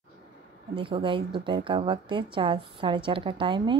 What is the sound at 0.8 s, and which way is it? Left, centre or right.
A woman's voice, right.